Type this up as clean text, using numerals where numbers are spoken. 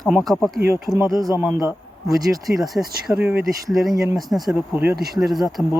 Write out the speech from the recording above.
Ama kapak iyi oturmadığı zaman da vıcırtıyla ses çıkarıyor ve dişlilerin yenmesine sebep oluyor. Dişlileri zaten